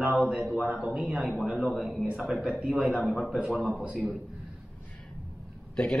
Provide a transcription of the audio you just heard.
Lados de tu anatomía y ponerlo en esa perspectiva y la mejor performance posible. ¿Te